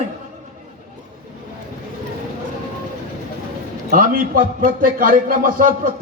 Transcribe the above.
आम्ही प्रत्येक कार्यक्रम असाल, प्रत्येक.